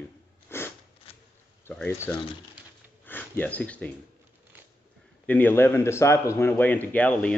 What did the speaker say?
Sorry, it's 16. Then the 11 disciples went away into Galilee,